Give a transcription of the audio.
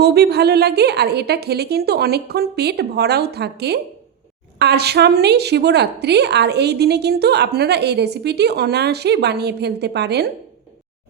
খুবই ভালো লাগে আর এটা খেলে কিন্তু অনেকক্ষণ পেট ভরাও থাকে। আর সামনেই শিবরাত্রি, আর এই দিনে কিন্তু আপনারা এই রেসিপিটি অনায়াসেই বানিয়ে ফেলতে পারেন।